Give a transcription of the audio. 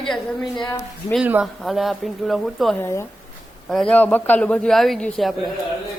ગયા જમીને મિલમાં અને આ પિન્ટુડો હૂતો છે અહીંયા. અને જો બકાલું બધું આવી ગયું છે આપણે.